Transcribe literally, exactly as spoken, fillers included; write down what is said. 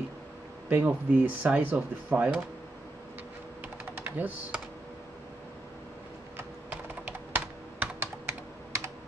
Depending of the size of the file. Yes.